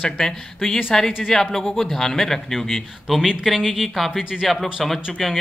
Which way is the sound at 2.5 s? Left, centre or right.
Centre.